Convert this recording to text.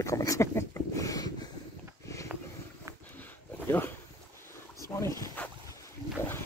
Comments. There we go. Swanee.